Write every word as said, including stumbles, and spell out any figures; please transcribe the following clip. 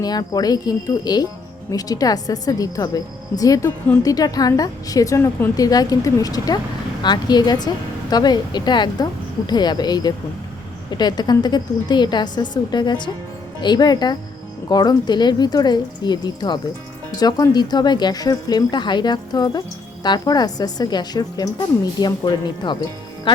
নেওয়ার পরেই কিন্তু এই মিষ্টিটা আস্তে আস্তে দিতে হবে। যেহেতু খুন্তিটা ঠান্ডা, সেজন্য খুন্তির গায়ে কিন্তু মিষ্টিটা আটকিয়ে গেছে, তবে এটা একদম উঠে যাবে। এই দেখুন, এটা এখান থেকে তুলতেই এটা আস্তে আস্তে উঠে গেছে। এইবার এটা গরম তেলের ভিতরে দিয়ে দিতে হবে। যখন দিতে হবে গ্যাসের ফ্লেমটা হাই রাখতে হবে, তারপর আস্তে আস্তে গ্যাসের ফ্লেমটা মিডিয়াম করে নিতে হবে।